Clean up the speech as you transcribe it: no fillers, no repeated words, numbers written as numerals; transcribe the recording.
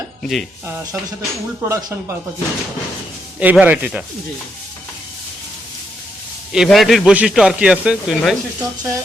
জি। সাথে সাথে উল production purpose use করা। এই ভ্যারাইটিটা? জি। এই ভ্যারাইটির বৈশিষ্ট্য আর কি আছে তুহিন ভাই? বৈশিষ্ট্য হচ্ছে।